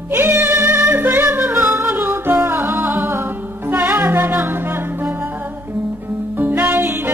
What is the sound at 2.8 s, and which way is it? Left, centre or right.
Music, right.